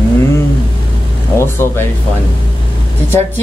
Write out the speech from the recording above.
Also very funny. Teacher T.